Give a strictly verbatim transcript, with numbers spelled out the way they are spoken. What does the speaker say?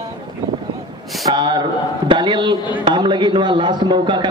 और दानियल आम लगी नवा लास्ट मौका।